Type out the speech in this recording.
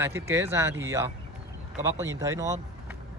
Thiết kế ra thì các bác có nhìn thấy nó.